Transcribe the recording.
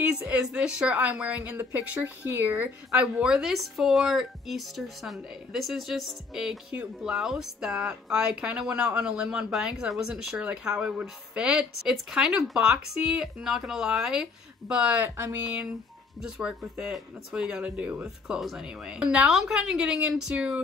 Is this shirt I'm wearing in the picture here. I wore this for Easter Sunday. This is just a cute blouse that I kind of went out on a limb on buying because I wasn't sure like how it would fit. It's kind of boxy, not gonna lie, but I mean, just work with it. That's what you gotta do with clothes anyway. Now I'm kind of getting into